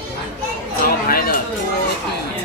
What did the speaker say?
招牌的拖地。